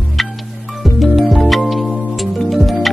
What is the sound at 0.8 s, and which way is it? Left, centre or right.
Music, centre.